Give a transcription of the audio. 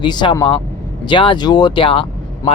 દિશામાં જ્યાં જુઓ ત્યાં.